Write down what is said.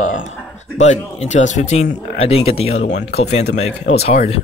But in 2015, I didn't get the other one called Phantom Egg. It was hard.